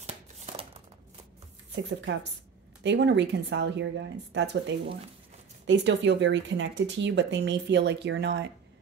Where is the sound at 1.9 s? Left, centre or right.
Right.